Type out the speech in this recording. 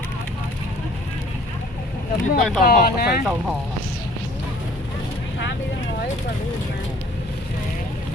หยิบได้สองห่อใส่สองห่อ ค้าไปตั้งร้อยกว่าลูกนะ